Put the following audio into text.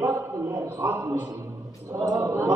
वक्त मैं खाक नशीन।